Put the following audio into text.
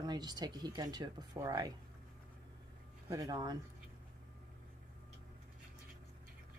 Let me just take a heat gun to it before I put it on.